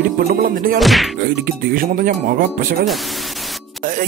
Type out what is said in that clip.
പെണ്ണുപിള്ള നിന്റെ ഞാൻ എനിക്ക് ദേഷ്യം വന്ന ഞാൻ മകാ പെശക ഞാൻ.